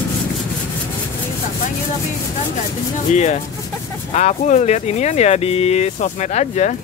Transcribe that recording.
Apa gitu, tapi kan nggak. Iya. Aku lihat inian ya di sosmed aja.